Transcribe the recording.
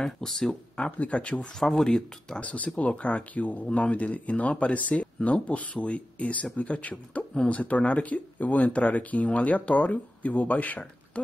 o seu aplicativo favorito, tá? Se você colocar aqui o nome dele e não aparecer, não possui esse aplicativo. Então vamos retornar aqui. Eu vou entrar aqui em um aleatório e vou baixar. Então